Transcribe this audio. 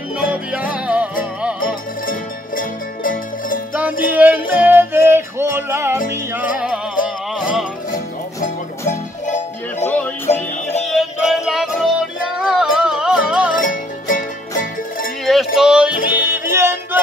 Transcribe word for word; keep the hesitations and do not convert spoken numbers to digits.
Novia, también me dejó la mía. Y estoy viviendo en la gloria. Y estoy viviendo.